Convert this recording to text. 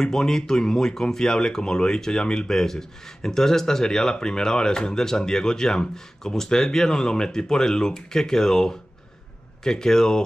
Bonito y muy confiable, como lo he dicho ya mil veces. Entonces esta sería la primera variación del San Diego Jam. Como ustedes vieron, lo metí por el loop que quedó.